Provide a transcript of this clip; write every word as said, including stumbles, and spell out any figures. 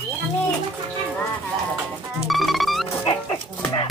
Ini.